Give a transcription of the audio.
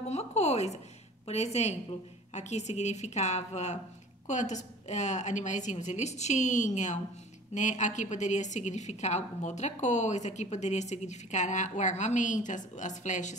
Alguma coisa. Por exemplo, aqui significava quantos animaizinhos eles tinham, né? Aqui poderia significar alguma outra coisa, aqui poderia significar o armamento, as flechas.